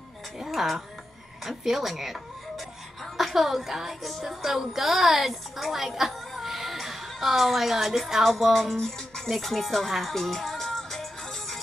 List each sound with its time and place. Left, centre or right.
0.4 s a sound: centre
1.4 s speech: centre
3.2 s music: centre
8.7 s speech: centre